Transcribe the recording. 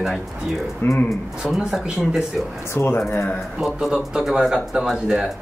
ないっていう、うん、そんな作品ですよね。そうだね。もっと撮っとけばよかった、マジで。